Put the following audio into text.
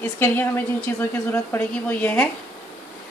इसके लिए हमें जिन चीज़ों की ज़रूरत पड़ेगी वो ये है।